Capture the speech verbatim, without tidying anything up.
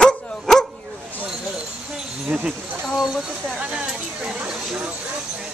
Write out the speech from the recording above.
So cute. Oh, look at that.